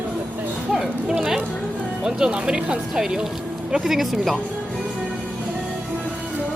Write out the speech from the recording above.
헐, 그러네? 완전 American 스타일이요. 이렇게 생겼습니다.